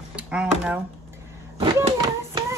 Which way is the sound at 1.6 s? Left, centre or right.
Centre.